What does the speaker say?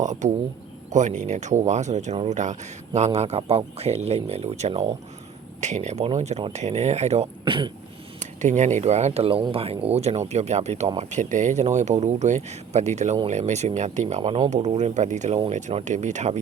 အပူကွက်အနေနဲ့ထိုးပါဆိုတော့ကျွန်တော်တို့ဒါ55ကပေါက်ခဲ့လိမ့်မယ်လို့ကျွန်တော်ထင်တယ်ပေါ့နော်ကျွန်တော်ထင်တယ်။အဲ့တော့ဒီညနေအတွက်တလုံးပိုင်ကိုကျွန်တော်ပြောပြပေးသွားမှာဖြစ်တယ်ကျွန်တော်ရဲ့ဗုဒ္ဓတွင်ပတ်တီတလုံးကိုလည်းမိတ်ဆွေများသိမှာပါနော်ဗုဒ္ဓတွင်ပတ်တီတလုံးကိုလည်းကျွန်တော်တင်ပေးထားပြီး။